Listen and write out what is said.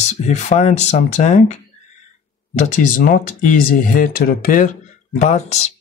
He finds something that is not easy here to repair, but